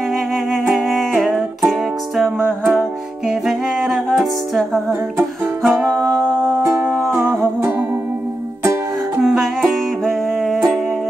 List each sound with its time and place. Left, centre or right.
0.5 s music: centre
7.1 s music: right
9.2 s music: centre